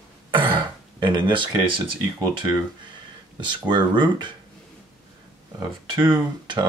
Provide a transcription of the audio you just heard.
And in this case, it's equal to the square root of 2 times.